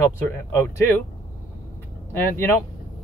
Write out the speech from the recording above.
Helps her out too. And you know,